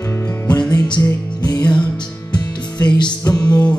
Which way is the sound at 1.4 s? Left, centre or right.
Left.